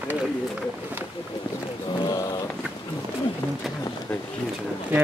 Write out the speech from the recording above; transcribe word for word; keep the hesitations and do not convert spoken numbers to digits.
네, 기념.